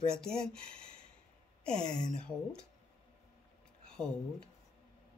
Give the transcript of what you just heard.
Breath in and hold, hold.